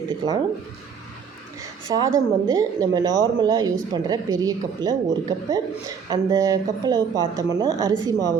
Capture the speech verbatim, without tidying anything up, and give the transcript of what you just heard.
சேர்த்துக்கலாம். சாதம் வந்து நம்ம நார்மலாக யூஸ் பண்ணுற பெரிய கப்பில் ஒரு கப்பு, அந்த கப்பளவு பார்த்தோம்னா அரிசி மாவு.